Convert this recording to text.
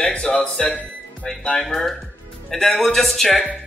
So I'll set my timer and then we'll just check.